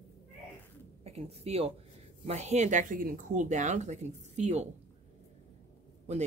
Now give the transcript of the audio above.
I can feel my hand's actually getting cooled down because I can feel when they